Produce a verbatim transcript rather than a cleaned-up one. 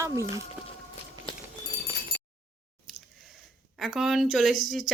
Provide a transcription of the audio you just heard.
আমি এখন চলে এসেছি।